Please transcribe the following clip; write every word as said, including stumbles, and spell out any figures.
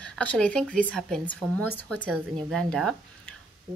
Actually, I think this happens for most hotels in Uganda.